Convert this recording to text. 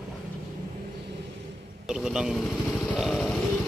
Sedang.